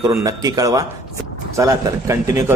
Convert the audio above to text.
करून नक्की कळवा. चला तर कंटिन्यू.